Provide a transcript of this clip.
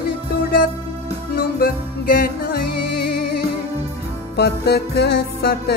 තුඩත් නුඹ ගැනයි පතක සට.